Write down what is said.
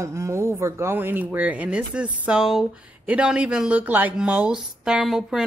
Move or go anywhere. And this is so, it don't even look like most thermal printers.